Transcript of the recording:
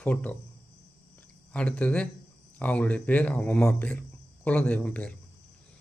Photo. அடுத்தது அவங்களுடைய பேர், அவங்க அம்மா பேர், குலதெய்வம் பேர்.